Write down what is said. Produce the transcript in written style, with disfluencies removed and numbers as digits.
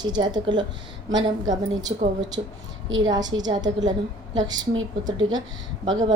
జాతకులు మనం గమనించుకోవచ్చు. ఈ రాశి జాతకులను లక్ష్మీపుత్రుడిగా.